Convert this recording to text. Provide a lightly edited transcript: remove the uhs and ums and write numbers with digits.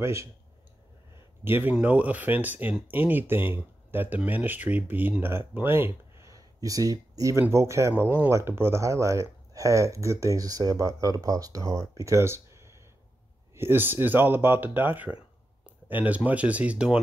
Giving no offense in anything, that the ministry be not blamed. You see, even Vocab Malone, like the brother highlighted, had good things to say about Elder Apostle Tahar, because it's all about the doctrine. And as much as he's doing